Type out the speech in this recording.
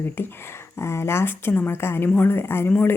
കിട്ടി. ലാസ്റ്റ് നമ്മൾക്ക് അനുമോൾ.